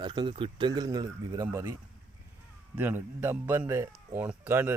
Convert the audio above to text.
ആർക്കെങ്കിലും കിട്ടുമെങ്കിൽ നിങ്ങൾ വിവരം പറയും. ഇതാണ് ഡബ്ബന്റെ ഉണക്കാണ്ട്.